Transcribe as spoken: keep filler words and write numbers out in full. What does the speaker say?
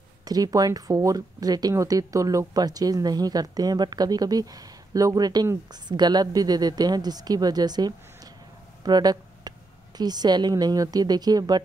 Three point four rating होती है तो लोग परचेज़ नहीं करते हैं। बट कभी कभी लोग रेटिंग गलत भी दे देते हैं, जिसकी वजह से प्रोडक्ट की सेलिंग नहीं होती है। देखिए, बट।